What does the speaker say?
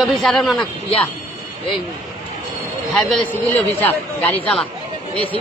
অফিসারের মানে ইয়া এই হ্যাঁ সিভিল অফিসার গাড়ি চালা এই।